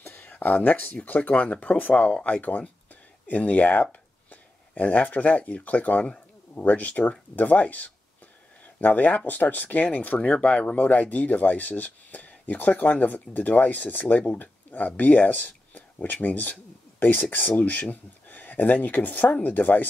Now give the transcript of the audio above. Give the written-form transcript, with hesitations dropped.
Next, you click on the profile icon in the app, and after that, you click on Register Device. Now, the app will start scanning for nearby RemoteID devices. You click on the device that's labeled BS, which means Basic Solution, and then you confirm the device.